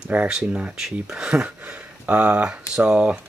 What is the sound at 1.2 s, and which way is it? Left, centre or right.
Speech, centre.